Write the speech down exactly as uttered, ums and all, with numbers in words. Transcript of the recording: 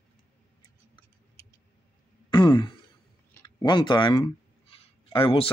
One time I was